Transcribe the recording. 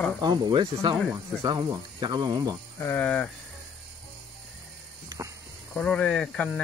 Ambre, ouais, c'est ça, ambre, c'est ça, ambre, carrément ambre. Colore.